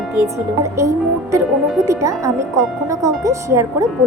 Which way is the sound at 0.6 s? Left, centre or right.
Right.